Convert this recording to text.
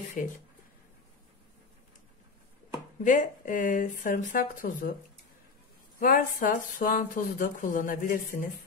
Ve sarımsak tozu. Varsa soğan tozu da kullanabilirsiniz.